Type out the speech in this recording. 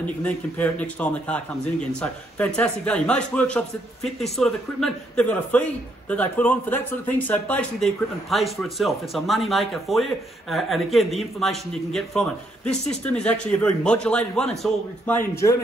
And you can then compare it next time the car comes in again. So fantastic value. Most workshops that fit this sort of equipment, they've got a fee that they put on for that sort of thing. So basically the equipment pays for itself. It's a money maker for you. And again, the information you can get from it. This system is actually a very modulated one. It's made in Germany.